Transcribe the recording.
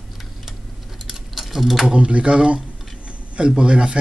Está un poco complicado el poder hacer.